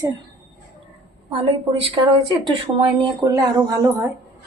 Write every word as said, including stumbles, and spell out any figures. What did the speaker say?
ভালোই পরিষ্কার হয়েছে, একটু সময় নিয়ে করলে আরও ভালো হয়।